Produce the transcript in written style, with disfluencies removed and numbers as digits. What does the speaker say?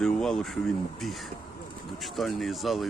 Дивувало, що він біг до читальної зали.